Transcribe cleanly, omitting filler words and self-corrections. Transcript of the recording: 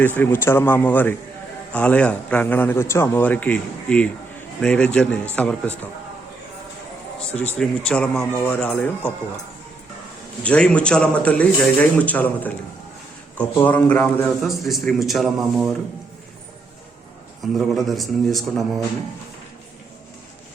శ్రీ ముత్యాలమ్మ అమ్మవారి ఆలయ ప్రాంగణానికి వచ్చి అమ్మవారికి ఈ నైవేద్యాన్ని సమర్పిస్తాం. శ్రీ శ్రీ ముత్యాలమ్మ అమ్మవారి ఆలయం కొప్పవరం. జై ముత్యాలమ్మ తల్లి, జై జై ముత్యాలమ్మ తల్లి. కొప్పవరం గ్రామ దేవత శ్రీ శ్రీ ముత్యాలమ్మ అమ్మవారు. అందరూ కూడా దర్శనం చేసుకోండి అమ్మవారిని.